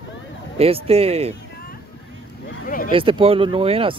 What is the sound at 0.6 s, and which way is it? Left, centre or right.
Speech, right.